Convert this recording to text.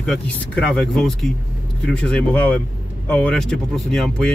Jakiś skrawek wąski, którym się zajmowałem, a o reszcie po prostu nie mam pojęcia.